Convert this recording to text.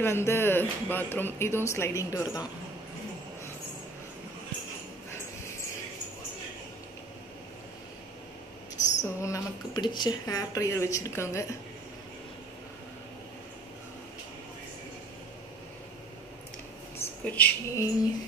வந்து பாத்ரூம், இதுவும் sliding door தான். ஸோ நமக்கு பிடிச்ச ஹேர் ட்ரையர் வச்சுருக்காங்க.